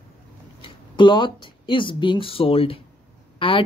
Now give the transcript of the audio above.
Cloth is being sold at